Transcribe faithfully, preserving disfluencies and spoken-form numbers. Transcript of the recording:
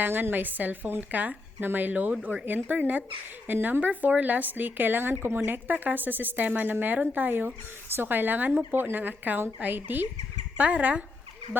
Kailangan may cellphone ka na may load or internet. And number four, lastly, kailangan kumonekta ka sa sistema na meron tayo. So, kailangan mo po ng account I D para